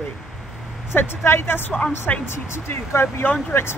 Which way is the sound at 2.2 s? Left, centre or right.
Left.